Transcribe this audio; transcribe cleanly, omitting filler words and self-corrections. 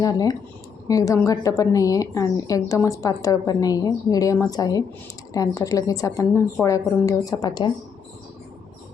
झालं आहे. एकदम घट्ट पण नाही आहे आणि एकदमच पातळ पण नाही आहे, मीडियमच आहे. त्यानंतर लगेच आपण पोळ्या करून घेऊ, चपात्या.